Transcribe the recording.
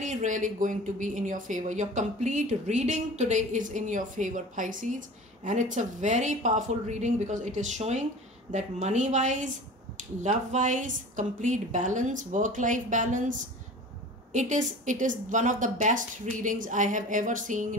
Really going to be in your favor. Your complete reading today is in your favor, Pisces, and it's a very powerful reading because it is showing that money wise, love wise, complete balance, work life balance. It is one of the best readings I have ever seen.